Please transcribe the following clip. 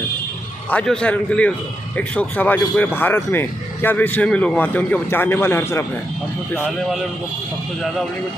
आज जो सर उनके लिए एक शोक सभा जो पूरे भारत में क्या विश्व में लोग मानते हैं, उनके चाहने वाले हर तरफ हैं। हम तो चाहने वाले उनको सबसे ज़्यादा उन्हीं को।